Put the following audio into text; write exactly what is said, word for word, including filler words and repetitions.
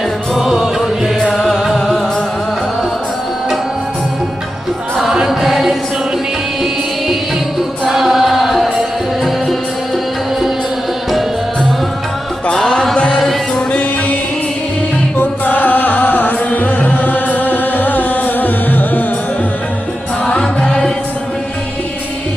بولیا۔ تاں در سنی پکار۔ تاں در سنی پکار۔ تاں در سنی۔